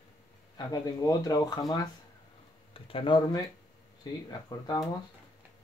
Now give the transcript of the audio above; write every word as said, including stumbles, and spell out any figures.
Acá tengo otra hoja más que está enorme, ¿sí? Las cortamos.